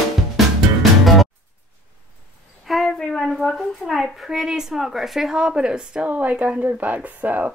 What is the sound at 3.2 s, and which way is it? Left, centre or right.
A woman's voice, centre.